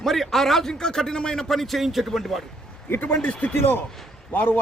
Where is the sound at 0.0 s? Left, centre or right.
Centre.